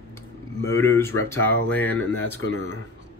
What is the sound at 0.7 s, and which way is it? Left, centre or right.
Speech, centre.